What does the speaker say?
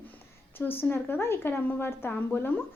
చూస్తున్నారు కదా, ఇక్కడ అమ్మవారి తాంబూలము.